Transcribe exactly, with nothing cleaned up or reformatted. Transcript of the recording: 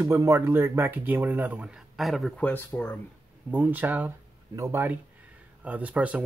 Your boy Mark the Lyric back again with another one. I had a request for Moonchild, Nobody. Uh, this person